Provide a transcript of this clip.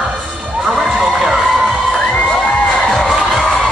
An original character.